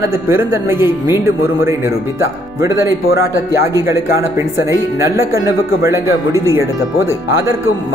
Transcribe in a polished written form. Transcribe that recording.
தனது பெருந்தன்மையை மீண்டும் ஒருமுறை நிரூபித்தார். விடுதலை போராட்ட தியாகிகளுக்கான பென்ஷனை நல்லக்கண்ணுவுக்கு வழங்க முடிவு எடுத்த போது அதற்கும்